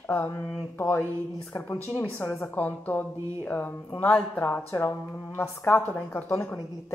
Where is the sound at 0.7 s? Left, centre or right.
Left.